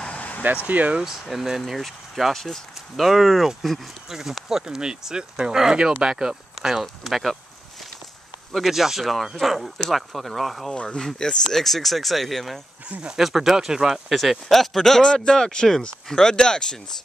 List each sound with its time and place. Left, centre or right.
0.0 s a sound: left
0.7 s speech: right
1.3 s speech: centre
8.5 s speech: centre
10.7 s speech: centre
11.4 s speech: centre
12.8 s speech: right
13.1 s speech: centre